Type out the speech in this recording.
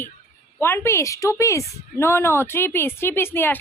One piece, two piece, no no, three piece, three piece নিয়ে।